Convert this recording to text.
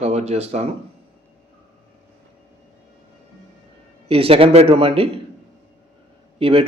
Cover చేస్తాను. ఇది second bedroom అండి. ఈ బెడ్రూమ్.